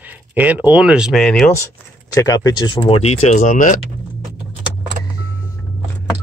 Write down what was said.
and owner's manuals. Check out pictures for more details on that.